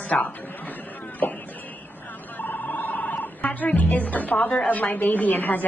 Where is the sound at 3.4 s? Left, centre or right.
Left.